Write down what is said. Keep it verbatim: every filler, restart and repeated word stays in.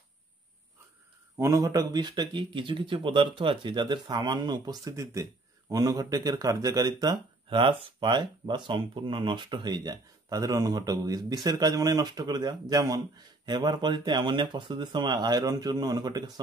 অনুঘটক বিষটা কি? কিছু কিছু পদার্থ আছে যাদের সামান্য উপস্থিতিতে অনুঘটকের কার্যকারিতা হ্রাস পায় বা সম্পূর্ণ নষ্ট হয়ে যায়, তাদের অনুঘটক বিষ। বিষের কাজ মানে নষ্ট করে দেওয়া। যেমন হেবার পদ্ধতিতে অ্যামোনিয়া প্রস্তুতির সময় আয়রন চূর্ণ অনুঘটকের।